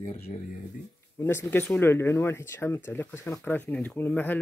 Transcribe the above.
ديال الرجال هادي. والناس اللي كيسولوا على العنوان، حيت شحال من التعليقات كنقرا فين عندكم المحل.